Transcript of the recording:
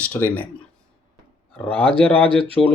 History name. Rajaraja Chola.